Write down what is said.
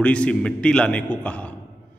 थोड़ी सी मिट्टी लाने को कहा।